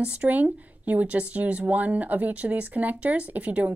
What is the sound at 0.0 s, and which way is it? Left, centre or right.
Speech, right.